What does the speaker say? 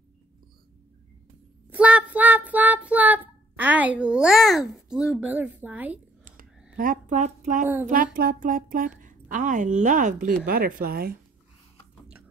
Flap, flap, flap, flap. I love blue butterfly. Flap, flap, flap, flap, flap, flap, flap. I love blue butterfly.